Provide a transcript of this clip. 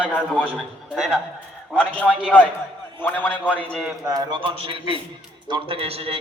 হয়তো বসবে, তাই না? অনেক সময় কি হয়, মনে মনে করে যে নতুন শিল্পী দূর থেকে এসে।